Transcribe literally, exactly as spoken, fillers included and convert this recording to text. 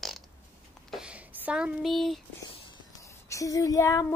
Σάμι, στη δουλειά μου.